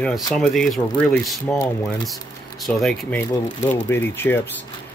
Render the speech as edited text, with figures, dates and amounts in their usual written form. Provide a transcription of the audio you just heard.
Some of these were really small ones, so they made little bitty chips.